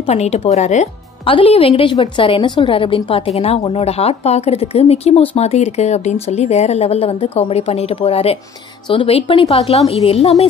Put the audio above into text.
பண்ணிட்டு போறாரு. அதுலயும் வெங்கடேஷ் பட் சார் என்ன சொல்றாரு அப்படின்னு பாத்தீங்கன்னா, உன்னோட ஹார்ட் பாக்குறதுக்கு மிக்கி மவுஸ் மாதிரி இருக்கு அப்படின்னு சொல்லி வேற லெவல்ல வந்து காமெடி பண்ணிட்டு போறாரு. ஸோ வந்து வெயிட் பண்ணி பார்க்கலாம். இது எல்லாமே.